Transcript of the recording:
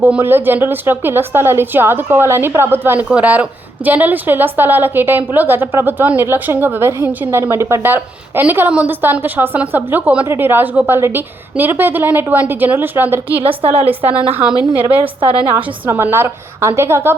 భూముల్లో జర్నలిస్టులకు ఇళ్ల స్థలాలు ఇచ్చి ఆదుకోవాలని ప్రభుత్వాన్ని కోరారు. జర్నలిస్టుల ఇళ్ల స్థలాల కేటాయింపులో గత ప్రభుత్వం నిర్లక్ష్యంగా వ్యవహరించిందని మండిపడ్డారు. ఎన్నికల ముందు స్థానిక శాసనసభ్యులు కోమటిరెడ్డి రాజగోపాల్ రెడ్డి నిరుపేదలైనటువంటి జర్నలిస్టులందరికీ ఇళ్ల స్థలాలు ఇస్తానన్న హామీని నెరవేరుస్తారని ఆశిస్తున్నామన్నారు. అంతేకాక.